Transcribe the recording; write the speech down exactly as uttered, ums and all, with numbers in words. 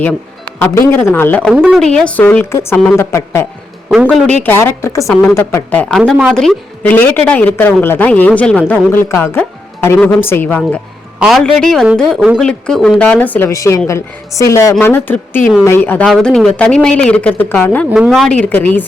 அப்படிங்கிறதுனால உங்களுடைய சோலுக்கு சம்பந்தப்பட்ட, உங்களுடைய கேரக்டருக்கு சம்பந்தப்பட்ட அந்த மாதிரி ரிலேட்டடாக இருக்கிறவங்கள தான் ஏஞ்சல் வந்து உங்களுக்காக அறிமுகம் செய்வாங்க. ஆல்ரெடி வந்து உங்களுக்கு உண்டான சில விஷயங்கள், சில மன திருப்தியின்மை, அதாவது நீங்கள் தனிமையில் இருக்கிறதுக்கான முன்னாடி இருக்க ரீசன்.